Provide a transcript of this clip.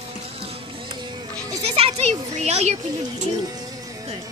Is this actually real? You're putting on YouTube? Good.